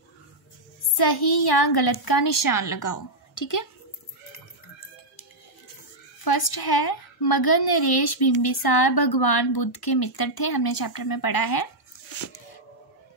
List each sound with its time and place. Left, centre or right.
0.9 s a child's voice: left
6.2 s a woman's voice: left